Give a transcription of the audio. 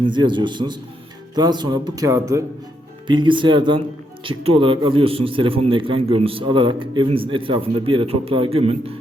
Yazıyorsunuz. Daha sonra bu kağıdı bilgisayardan çıktı olarak alıyorsunuz. Telefonun ekran görüntüsü alarak evinizin etrafında bir yere toprağa gömün.